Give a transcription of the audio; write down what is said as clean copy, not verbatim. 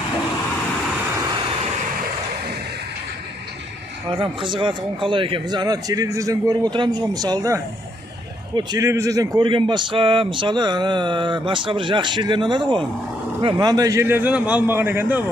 Adam qızıǵatuǵın qalay eken? Biz ana televizordan kórip otıramız ǵoy, mısalı da. O televizordan kórgen basqa, mısalı, ana basqa bir jaqsı jerlerin aladı ǵoy. Mına mınanday jerlerden hám almaǵan eken da.